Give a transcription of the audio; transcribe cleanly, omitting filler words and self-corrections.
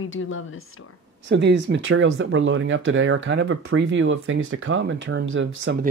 We do love this store. So these materials that we're loading up today are kind of a preview of things to come in terms of some of the